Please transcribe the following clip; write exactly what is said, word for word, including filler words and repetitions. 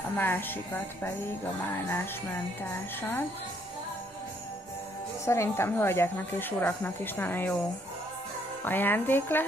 A másikat pedig a málnás mentásat. Szerintem hölgyeknek és uraknak is nagyon jó ajándék lehet.